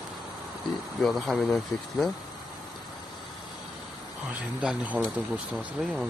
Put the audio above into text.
И bu yoqda xameleon effektlar. Hozir endi дальний holatini ko'rsataman sizlarga.